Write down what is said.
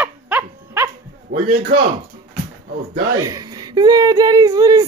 Why you ain't come? I was dying. Yeah, Daddy's what is.